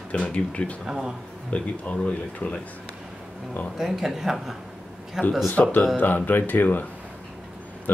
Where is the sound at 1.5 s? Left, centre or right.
Left.